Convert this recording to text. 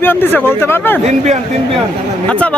বিয়ান দিছে বলতে পারবেন? তিন বিয়ান, তিন বিয়ান। আচ্ছা।